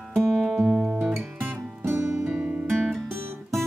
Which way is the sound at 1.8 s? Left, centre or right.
Right.